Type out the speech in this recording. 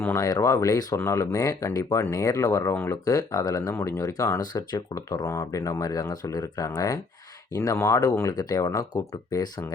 3000 ரூபா விலை சொன்னாலுமே கண்டிப்பாக நேரில் வர்றவங்களுக்கு அதிலேருந்து முடிஞ்ச வரைக்கும் அனுசரித்து கொடுத்துட்றோம் அப்படின்ற மாதிரி தாங்க சொல்லியிருக்கிறாங்க. இந்த மாடு உங்களுக்கு தேவைன்னா கூப்பிட்டு பேசுங்க.